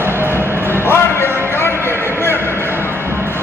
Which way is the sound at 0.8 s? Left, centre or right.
Left.